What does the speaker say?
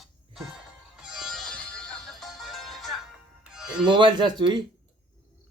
Mobile চাস তুই?